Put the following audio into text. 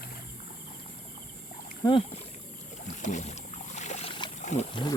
ฮะ